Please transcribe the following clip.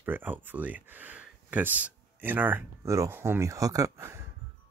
Hopefully, because in our little homie hookup.